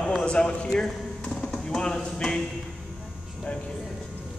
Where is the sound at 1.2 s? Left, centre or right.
Left.